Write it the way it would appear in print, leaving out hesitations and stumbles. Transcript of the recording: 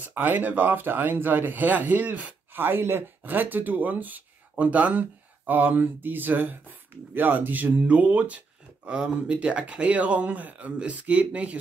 Das eine war auf der einen Seite: Herr, hilf, heile, rette du uns. Und dann diese Not mit der Erklärung, es geht nicht,